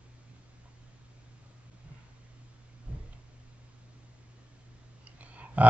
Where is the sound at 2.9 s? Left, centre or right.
Right.